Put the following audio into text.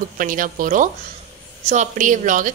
Book பண்ணி தான் போகிறோம். ஸோ அப்படியே vlog.